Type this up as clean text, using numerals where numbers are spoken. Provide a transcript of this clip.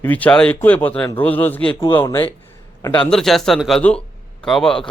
ఇవి చాలా ఎక్కువైపోతున్నాయి, రోజు రోజుకి ఎక్కువగా ఉన్నాయి. అంటే అందరూ చేస్తాను కాదు.